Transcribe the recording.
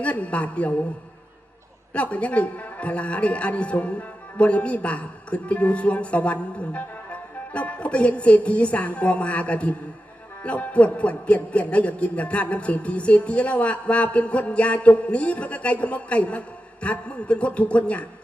เงินบาทเดียว เราก็ยังได้ผลาได้อานิสงส์บ่ได้มีบาปขึ้นไปอยู่สวงสวรรค์พุ่น เราไปเห็นเศรษฐีสร้างกองมหากฐิน เราปวดปวดเปลี่ยนเปลี่ยนแล้วอยากกินอยากทานน้ำเศรษฐีเศรษฐีแล้วว่าเป็นคนยาจกหนี้พระไกลจะมาไก่มาทัดมึงเป็นคนทุกข์คนยาก